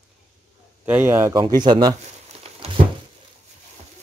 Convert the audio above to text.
Cái con ký sinh á.